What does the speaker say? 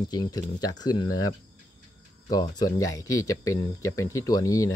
ริงๆถึงจะขึ้นนะครับ ก็ส่วนใหญ่ที่จะเป็นที่ตัวนี้นะ